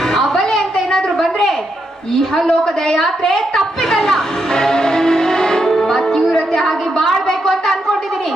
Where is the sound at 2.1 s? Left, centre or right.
Centre.